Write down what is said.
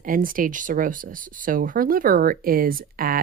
End-stage cirrhosis. So her liver is at